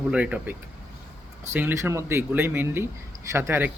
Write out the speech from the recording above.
Vocabulary topic. So ইংলিশের মধ্যে এগুলোই মেনলি, সাথে আরেক।